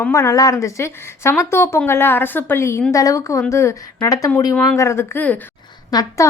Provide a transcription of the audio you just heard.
ரொம்ப நல்லா இருந்துச்சு. சமத்துவ பொங்கலை அரசு பள்ளி இந்த அளவுக்கு வந்து நடத்த முடியுமாங்கிறதுக்கு நத்தம்.